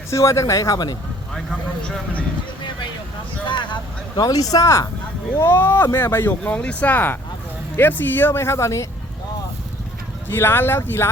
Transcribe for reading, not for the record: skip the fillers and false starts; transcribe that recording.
ซื้อว่าจากไหนครับอันนี้ I come from Germany. น้องลิซ่า โอ้แม่ใบหยกน้องลิซ่า FC เยอะไหมครับตอนนี้ กี่ล้านแล้วกี่ล้าน